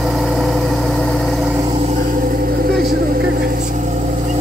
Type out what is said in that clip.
En deze dan, kijk eens.